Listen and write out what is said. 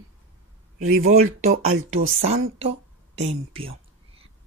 Rivolto al tuo santo tempio.